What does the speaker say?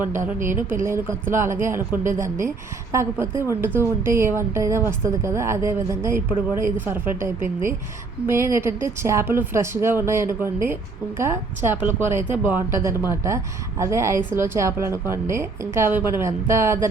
ఉంటారు. నేను పెళ్ళైన కొత్తలో అలాగే అనుకునేదాన్ని. కాకపోతే వండుతూ ఉంటే ఏ వంట అయినా వస్తుంది కదా, అదేవిధంగా ఇప్పుడు కూడా ఇది పర్ఫెక్ట్ అయిపోయింది. మెయిన్ ఏంటంటే చేపలు ఫ్రెష్గా ఉన్నాయనుకోండి, ఇంకా చేపల కూర అయితే బాగుంటుంది అనమాట. అదే ఐస్లో చేపలు అనుకోండి, ఇంకా అవి మనం ఎంత.